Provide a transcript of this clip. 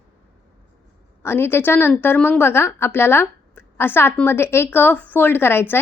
आणि त्याच्यानंतर मग बघा आपल्याला असं आतमध्ये एक फोल्ड करायचा आहे.